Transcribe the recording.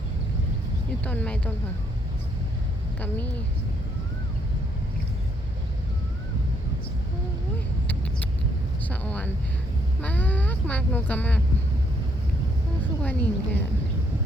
อยู่ต้นไม้ต้นผัก ก็มี โอ้ย สะอ่อน มากมากหนูก็มาก คือว่านิ่งแท้